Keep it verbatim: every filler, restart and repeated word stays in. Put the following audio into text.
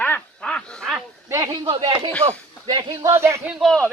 હા હા હા બેઠિંગો બેઠિંગો બેઠિંગો બેઠિંગો.